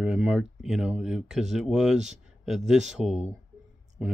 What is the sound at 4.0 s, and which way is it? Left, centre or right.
Speech, centre.